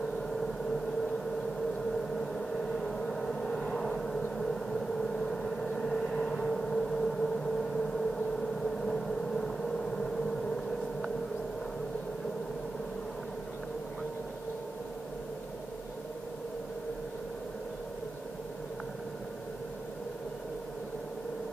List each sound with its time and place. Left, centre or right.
2.1 s vehicle: centre
4.4 s a sound: centre
5.8 s vehicle: centre